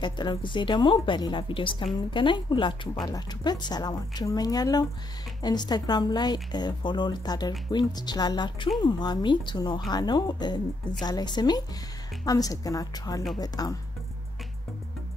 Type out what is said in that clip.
በሚቀጥለው ጊዜ ደግሞ በሌላ ቪዲዮ እስከምንገናኝ ሁላችሁም ባላችሁበት ሰላማችሁን እመኛለሁ። ኢንስታግራም ላይ follow ልታደርጉኝ ትችላላችሁ። ማሚ ቱኖሃ ነው እዛ ላይ ስሜ። አመሰግናችኋለሁ በጣም።